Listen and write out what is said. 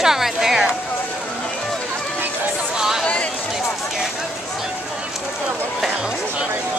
Right there. There's a lot of places here.